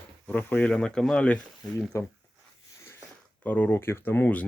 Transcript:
В Рафаеля на каналі. Він там пару років тому.